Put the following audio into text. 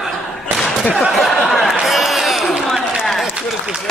All right. You want that.